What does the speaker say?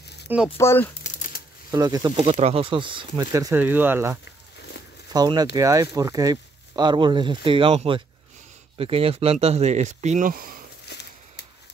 nopal. Solo que está un poco trabajoso meterse debido a la fauna que hay, porque hay árboles, digamos pues, pequeñas plantas de espino.